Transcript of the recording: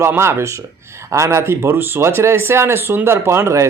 આવે છે. આનાથી ભરૂચ સ્વચ્છ રહેશે અને સુંદર પણ રહેશે.